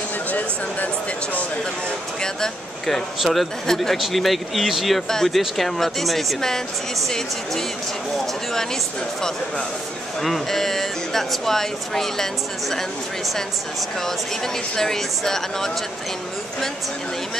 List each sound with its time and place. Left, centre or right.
0.3 s a sound: left
2.2 s speech: centre
3.2 s speech: centre
5.1 s speech: centre
10.2 s speech: centre
14.8 s speech: centre